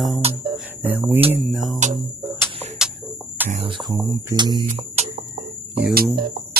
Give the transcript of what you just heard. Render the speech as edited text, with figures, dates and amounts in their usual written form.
And we know how it's gonna be. You.